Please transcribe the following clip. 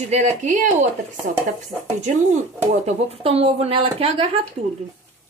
Frigideira aqui é outra, pessoal, que tá pedindo outra. Eu vou fritar um ovo nela aqui e agarra tudo.